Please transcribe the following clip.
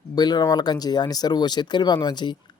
बैलगाडा मालकांचे आणि सर्व शेतकरी बांधवांचे.